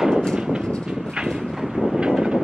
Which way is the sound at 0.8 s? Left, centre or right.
Right.